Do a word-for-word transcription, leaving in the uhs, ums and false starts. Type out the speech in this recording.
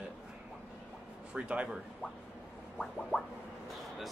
Free diver.